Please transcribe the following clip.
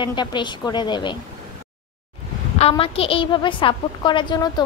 বাটনটা প্রেস করে দেবে। আমাকে এইভাবে সাপোর্ট করার জন্য।